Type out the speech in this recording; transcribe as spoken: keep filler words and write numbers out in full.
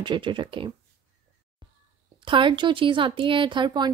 Hydrated रखें। Third जो चीज़ आती है, थर्ड पॉइंट।